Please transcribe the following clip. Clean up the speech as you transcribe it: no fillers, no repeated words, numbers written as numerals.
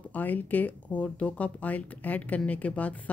Oil के और 2 cup oil add करने के बाद।